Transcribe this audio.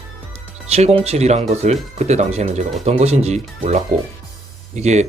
707이란 것을 그때 당시에는 제가 어떤 것인지 몰랐고, 이게